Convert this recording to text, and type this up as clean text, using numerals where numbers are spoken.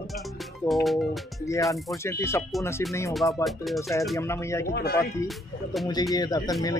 तो ये अनफॉर्चुनेटली सबको नसीब नहीं होगा, बट शायद यमुना मैया की कृपा थी तो मुझे ये दर्शन मिल।